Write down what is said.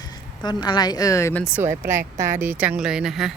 ต้นอะไรเอ่ย มันสวยแปลกตาดีจังเลยนะคะ